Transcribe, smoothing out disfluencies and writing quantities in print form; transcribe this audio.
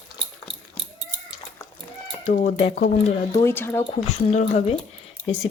তো দেখো বন্ধুরা, দই ছাড়াও খুব সুন্দরভাবে রেসিপি।